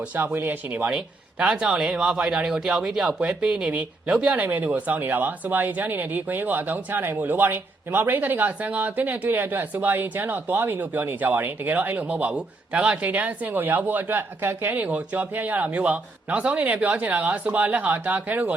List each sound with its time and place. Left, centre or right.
0.2 s speech: right